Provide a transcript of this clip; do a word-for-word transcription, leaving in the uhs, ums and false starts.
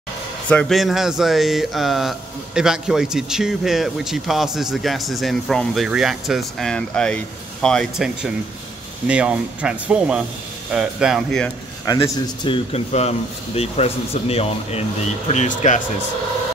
So Bin has a uh, evacuated tube here, which he passes the gases in from the reactors, and a high tension neon transformer uh, down here. And this is to confirm the presence of neon in the produced gases.